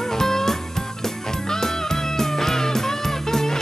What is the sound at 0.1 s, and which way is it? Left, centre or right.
Music, centre.